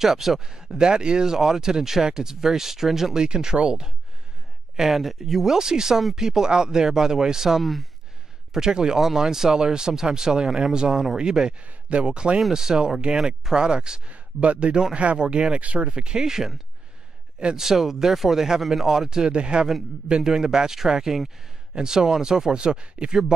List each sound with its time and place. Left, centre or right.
0.0 s speech: centre
0.4 s speech: right
3.2 s speech: right
4.7 s speech: centre
5.5 s speech: centre
7.6 s speech: centre
8.5 s speech: right
11.6 s speech: right
12.5 s speech: right
14.0 s speech: right
14.7 s speech: right
16.3 s speech: centre
17.6 s speech: centre; by 23.1 s right